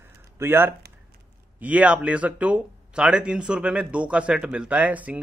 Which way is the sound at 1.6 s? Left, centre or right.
Right.